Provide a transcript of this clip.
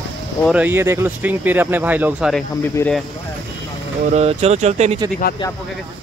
और ये देख लो स्टिंग पी रहे अपने भाई लोग सारे, हम भी पी रहे हैं। और चलो चलते हैं नीचे, दिखाते हैं आपको क्या।